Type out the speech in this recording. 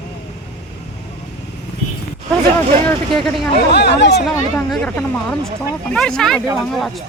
Friends, cake cutting families எல்லாம் வந்துட்டாங்க. கரெக்டாக நம்ம ஆரம்பிச்சிட்டோம் ஃபங்க்ஷன். அப்படியே வாங்க, வாட்ச்.